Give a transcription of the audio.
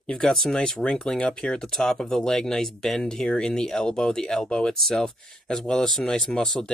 You've got some nice wrinkling up here at the top of the leg, nice bend here in the elbow itself, as well as some nice muscle